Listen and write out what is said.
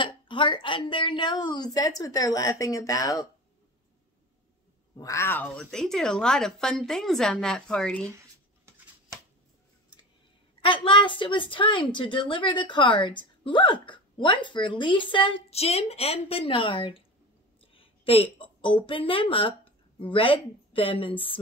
Heart on their nose. That's what they're laughing about. Wow, they did a lot of fun things on that party. At last, it was time to deliver the cards. Look, one for Lisa, Jim, and Bernard. They opened them up, read them, and